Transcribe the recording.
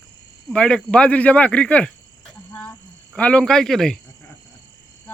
बायडे, बाजरीच्या भाकरी कर. कालवण काय केलंय?